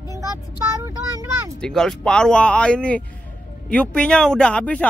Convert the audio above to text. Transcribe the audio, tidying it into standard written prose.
Tinggal separuh teman-teman. Tinggal separuh AA ini. Yupinya udah habis ya?